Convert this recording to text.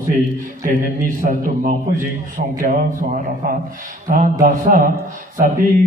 སེ་དེ་ནས་མི་བསད་གཏུབ་མང་པོ་ཞིག་སོང་ཀྱག་སོང་ང་རག་པ། ད་དག་ས་ཙ་པིག་